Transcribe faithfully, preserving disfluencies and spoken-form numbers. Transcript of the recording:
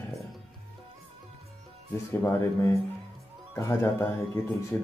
है, जिसके बारे में कहा जाता है कि तुलसी।